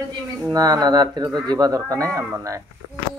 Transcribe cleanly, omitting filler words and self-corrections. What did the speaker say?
ନା ନା, ରାତିରେ ତ ଯିବା ଦରକାର ନାହିଁ, ଆମେ ନାଇଁ।